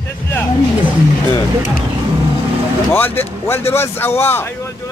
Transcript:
والد الوز عوام. أيوه.